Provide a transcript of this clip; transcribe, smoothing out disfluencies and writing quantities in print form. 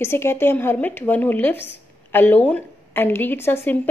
किसे कहते हैं हम hermit? One who lives alone and leads a simple